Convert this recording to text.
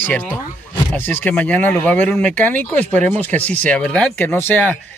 Cierto. Así es que mañana lo va a ver un mecánico. Esperemos que así sea, ¿verdad? Que no sea.